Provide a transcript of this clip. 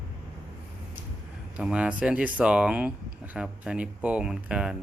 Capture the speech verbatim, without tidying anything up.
ต่อมาเส้นที่สองนะครับใช้นิ้วโป้งเหมือนกัน